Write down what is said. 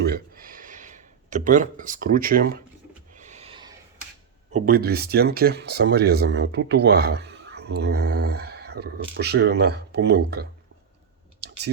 Тепер скручуємо обидві стінки саморезами. Отут увага, поширена помилка. Ці